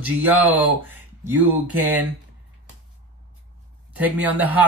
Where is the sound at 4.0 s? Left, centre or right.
Centre.